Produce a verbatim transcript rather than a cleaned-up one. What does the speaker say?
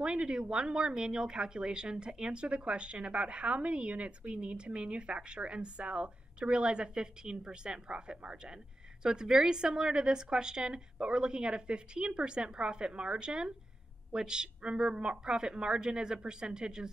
Going to do one more manual calculation to answer the question about how many units we need to manufacture and sell to realize a fifteen percent profit margin. So it's very similar to this question, but we're looking at a fifteen percent profit margin, which remember, mar- profit margin is a percentage, and